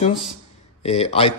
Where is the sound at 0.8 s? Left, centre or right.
Centre.